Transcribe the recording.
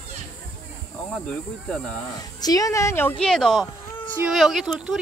엉아 놀고 있잖아. 지유는 여기에 넣어. 지유 여기 도토리.